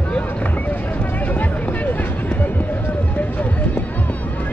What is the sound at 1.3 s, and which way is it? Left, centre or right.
Music, left.